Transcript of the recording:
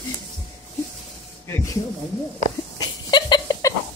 Gonna kill my neck.